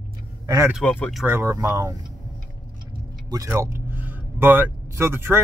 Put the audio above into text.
And had a 12-foot trailer of my own, which helped. But so the